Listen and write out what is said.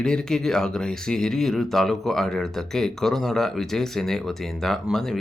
ಈಡೇರಿಕೆಗೆ ಆಗ್ರಹಿಸಿ ಹಿರಿಯೂರು ತಾಲೂಕು ಆಡಳಿತಕ್ಕೆ ಕರುನಾಡ ವಿಜಯ ಸೇನೆ ವತಿಯಿಂದ ಮನವಿ.